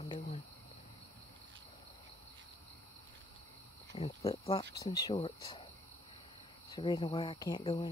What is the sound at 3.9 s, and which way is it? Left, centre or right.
Speech, centre.